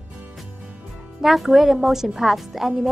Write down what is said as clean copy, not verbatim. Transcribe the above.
Now create a motion path to animate.